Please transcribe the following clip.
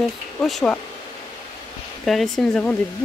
Au choix. Par ici, nous avons des